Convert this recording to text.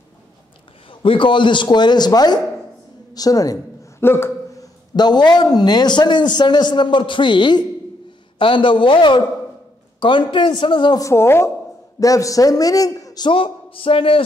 We call this coherence by synonym. Look, the word nation in sentence number 3 and the word country in sentence number 4, they have same meaning. So sentence